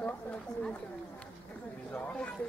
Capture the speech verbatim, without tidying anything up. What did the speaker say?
Bizarre.